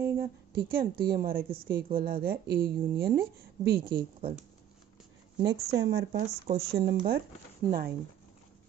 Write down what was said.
आएगा, ठीक है। तो ये हमारा किसके इक्वल आ गया, A union B के इक्वल। नेक्स्ट है हमारे पास क्वेश्चन नंबर 9।